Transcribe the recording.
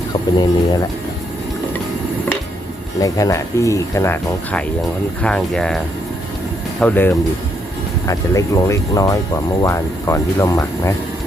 เข้าไปในเนื้อแล้ว ในขณะที่ขนาดของไข่ยังค่อนข้างจะ เท่าเดิมอยู่ อาจจะเล็กลงเล็กน้อยกว่าเมื่อวานก่อนที่เราหมักนะ